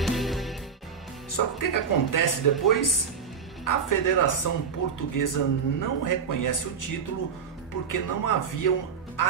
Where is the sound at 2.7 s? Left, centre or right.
Left.